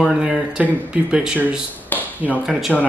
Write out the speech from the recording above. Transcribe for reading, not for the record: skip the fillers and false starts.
In there, taking a few pictures, you know, kind of chilling.